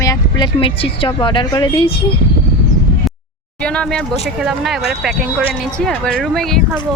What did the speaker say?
আমি এক plate মির্চির chop order করে দিয়েছি, জন্য আমি আর বসে খেলাম না, এবারে প্যাকিং করে নিয়েছি, এবারে রুমে গিয়ে খাবো।